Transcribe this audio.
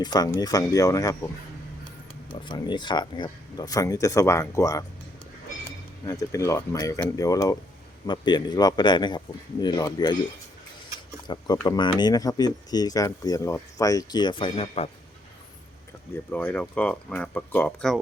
ฝั่งนี้ฝั่งเดียวนะครับผม หลอดฝั่งนี้ขาดนะครับหลอดฝั่งนี้จะสว่างกว่า น่าจะเป็นหลอดใหม่กัน เดี๋ยวเรามาเปลี่ยนอีกรอบก็ได้นะครับ ผมมีหลอดเหลืออยู่ ครับก็ประมาณนี้นะครับวิธีการเปลี่ยนหลอดไฟเกียร์ไฟหน้าปัด ครับเรียบร้อยเราก็มาประกอบเข้า